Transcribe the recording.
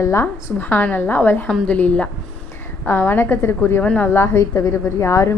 அல்லாஹ், சுப்ஹான் அல்லாஹ், வல்ஹம்துலில்லா. வணக்கத்திற்குரியவன் அல்லாஹை தவிர வேறு யாரும்.